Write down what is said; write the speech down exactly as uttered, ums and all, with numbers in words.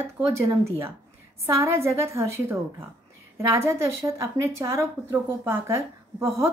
को जन्म दिया। सारा जगत हर्षित हो उठा। राजा दशरथ अपने चारों पुत्रों को पाकर बहुत।